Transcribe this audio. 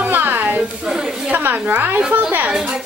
Come on. Come on, Rai, fall down.